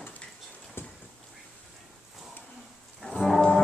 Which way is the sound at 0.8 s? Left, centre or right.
Left.